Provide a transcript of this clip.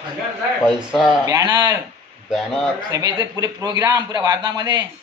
पैसा, banner, banner, सभेचे पुरे प्रोग्राम पुऱ्या भारतामध्ये.